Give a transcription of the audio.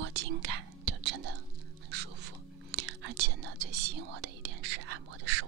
拨筋感，就真的很舒服。而且呢，最吸引我的一点是按摩的手。